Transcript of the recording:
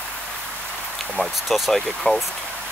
Haben wir als Tosai gekauft.